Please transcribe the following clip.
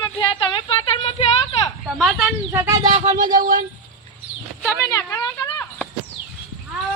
ફે તમે પાતાળમાં ફેવો કે? તમારે તને સરકારી દવાખાનામાં જવું હોય ને? તમે નેકળવા કરો. હા.